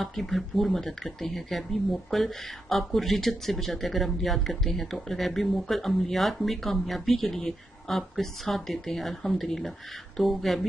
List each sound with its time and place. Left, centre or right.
0.0 s speech: centre